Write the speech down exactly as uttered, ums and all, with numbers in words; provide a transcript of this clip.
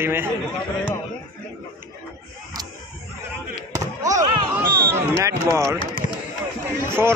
में net ball four.